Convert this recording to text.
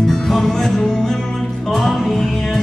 Come with the wind would call me.